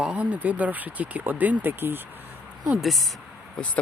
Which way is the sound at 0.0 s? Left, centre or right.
Centre.